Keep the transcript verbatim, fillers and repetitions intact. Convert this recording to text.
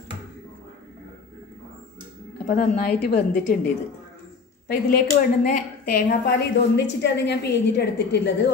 അപ്പോൾ നന്നായിട്ട് വെന്തിട്ടുണ്ട് ഇത്. അപ്പോൾ ഇതിലേക്ക് വേണ്ടുന്ന തേങ്ങാപ്പാൽ ഇതൊന്നിച്ചിട്ടാണ് ഞാൻ പിഴിഞ്ഞിട്ട് എടുത്തിട്ടുള്ളത്.